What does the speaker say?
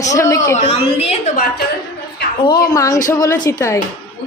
সামনে কেটে আম দিয়ে তো বাচ্চাদের। ও মাংস বলেছি তাই।